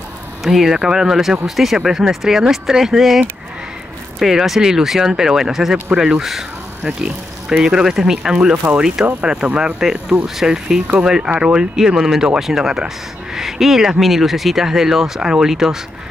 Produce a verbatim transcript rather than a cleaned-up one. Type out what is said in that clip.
Y la cámara no le hace justicia, pero es una estrella, no es tres D, pero hace la ilusión, pero bueno, se hace pura luz aquí. Pero yo creo que este es mi ángulo favorito para tomarte tu selfie con el árbol y el monumento a Washington atrás. Y las mini lucecitas de los arbolitos.